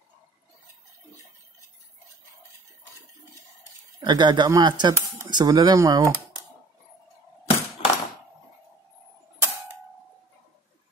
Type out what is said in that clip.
Agak-agak macet sebenarnya mau.